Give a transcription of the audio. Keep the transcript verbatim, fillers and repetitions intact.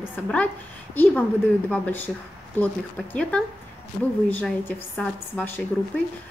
Собрать, и вам выдают два больших плотных пакета. Вы выезжаете в сад с вашей группой.